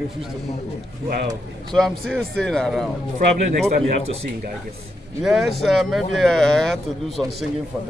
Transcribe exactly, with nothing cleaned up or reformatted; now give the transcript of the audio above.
Refused to put me. Wow. So I'm still staying around. Probably next time you have to sing, I guess. Yes, uh, maybe I, I have to do some singing for them.